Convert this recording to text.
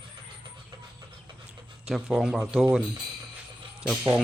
จะฟ้องบ่าวโทน จะฟ้อง